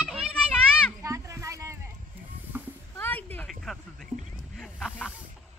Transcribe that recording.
हिल गइल।